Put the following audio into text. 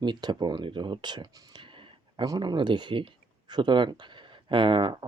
মিথ্যা প্রমাণিত হচ্ছে। এখন আমরা দেখি, সুতরাং।